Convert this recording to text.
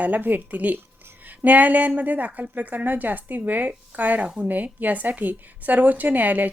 भेट दिली. न्यायालयांमध्ये दाखल प्रकरणं जास्ती वेळ काळ राहू नये यासाठी सर्वोच्च न्यायालयाच्या.